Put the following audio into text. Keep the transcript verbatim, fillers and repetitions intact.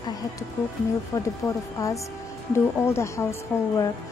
I had to cook meal for the both of us, do all the household work.